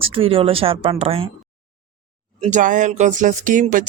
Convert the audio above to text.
Next வீடியோவில் share பண்ணுறேன். Joy ஆலுக்காஸில் scheme.